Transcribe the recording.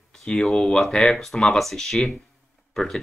Que eu até costumava assistir, porque